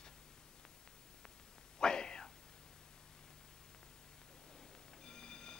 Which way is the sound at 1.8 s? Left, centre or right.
Centre.